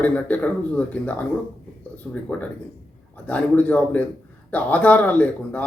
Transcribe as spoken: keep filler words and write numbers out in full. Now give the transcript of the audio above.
వాడినట్టు ఎక్కడ రుజువు దొరికిందా అని కూడా సుప్రీంకోర్టు అడిగింది. దానికి కూడా జవాబు లేదు. అంటే ఆధారాలు లేకుండా.